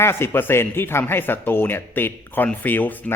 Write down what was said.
50%ที่ทำให้ศัตรูเนี่ยติด Confuse